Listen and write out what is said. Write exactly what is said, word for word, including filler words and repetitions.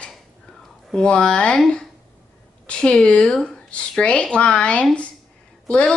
One, two, straight lines, little.